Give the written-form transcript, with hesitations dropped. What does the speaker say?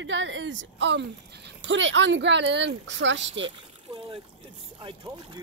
Done is put it on the ground and then crushed it. Well, it's I told you.